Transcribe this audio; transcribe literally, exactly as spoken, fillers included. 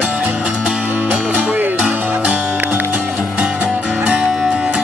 Give him a squeeze.